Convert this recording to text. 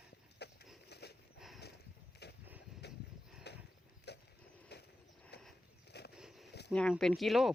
ย่างเป็นกิโล